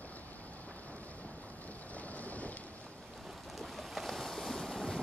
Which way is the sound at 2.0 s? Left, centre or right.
Left.